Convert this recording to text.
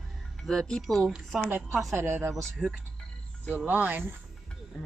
The people found a puff adder that was hooked to the line.